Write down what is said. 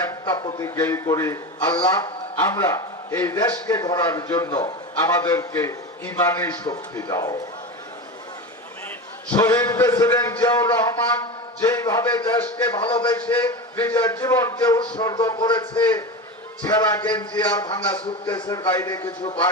একটা প্রতিজ্ঞাই করি, আল্লাহ আমরা এই দেশকে গড়ার জন্য আমাদেরকে ইমানি শক্তি দাও। শহীদ প্রেসিডেন্ট জিয়াউর রহমান যেইভাবে দেশকে ভালোবেসে নিজের জীবনকে উৎসর্গ করেছে, ছেঁড়া গেঞ্জি আর ভাঙা সুটকেসের বাইরে কিছু।